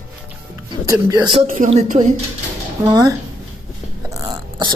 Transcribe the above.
T'aimes bien ça te faire nettoyer? Ouais.